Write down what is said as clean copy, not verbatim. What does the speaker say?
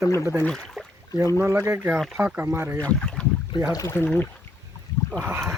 તમને બધાને એમ ન લાગે કે આ ફાંકા મારે એમ, એ હાથું થઈને હું.